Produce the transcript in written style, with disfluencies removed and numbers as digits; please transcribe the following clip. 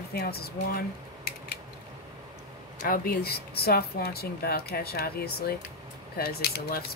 Everything else is 1. I'll be soft launching Balkesh, obviously, because it's a left